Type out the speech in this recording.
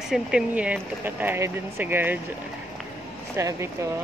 Sentimiento pa tayo dun sa guard. Sabi ko,